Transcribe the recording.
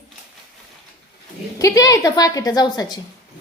किती आहे इथं पाकिट जवसाची?